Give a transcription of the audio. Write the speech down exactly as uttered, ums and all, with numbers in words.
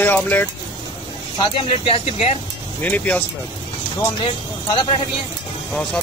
Omelette. सादे omelette प्याज के बगैर? नहीं नहीं, प्याज में। दो आमलेट और सादा पराठे भी हैं। हाँ।